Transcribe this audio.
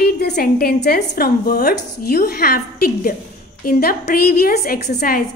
Read the sentences from words you have ticked in the previous exercise.